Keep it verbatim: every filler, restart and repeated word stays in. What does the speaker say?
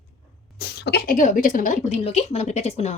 Okay, egg beat చేసుకున్నాం కదా, ఇప్పుడు దీనిలోకి మనం ప్రిపేర్ చేసుకున్న.